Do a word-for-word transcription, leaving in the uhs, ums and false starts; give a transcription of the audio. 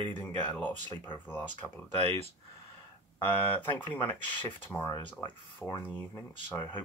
Really didn't get a lot of sleep over the last couple of days. Uh, thankfully, my next shift tomorrow is at like four in the evening, so hopefully.